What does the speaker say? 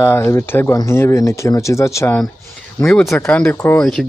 Ibiterwa nk'ibi ni ikintu ciza cane. Mwibutse kandi ko iki.